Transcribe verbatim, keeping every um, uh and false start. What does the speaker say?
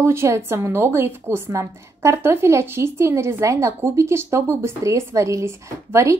Получается много и вкусно. Картофель очисти и нарезай на кубики, чтобы быстрее сварились. Варить.